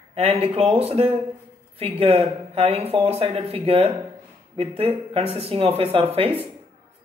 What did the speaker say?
And closed figure having four sided figure with consisting of a surface.